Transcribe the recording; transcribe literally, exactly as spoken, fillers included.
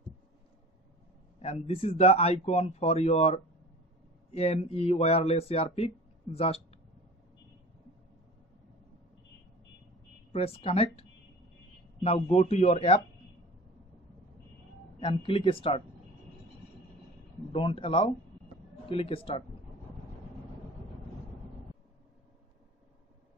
And this is the icon for your N E Wireless AirPick. Just press connect. Now go to your app and click start. Don't allow, click start.